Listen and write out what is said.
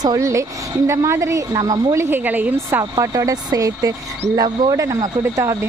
சொல்லி இந்த மாதிரி நம்ம மூலிகைகளையும் சாப்பாட்டோடு சேர்த்து லவ்வோடு நம்ம கொடுத்தோம்.